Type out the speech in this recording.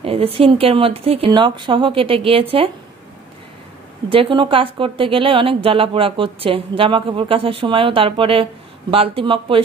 এই যে সিঙ্কের মধ্যে থেকে নখ সহ কেটে গিয়েছে। যে কোনো কাজ করতে গেলে অনেক জ্বালাপোড়া করছে, জামা কাপড় কাচার সময়ও, তারপরে বালতি মগ।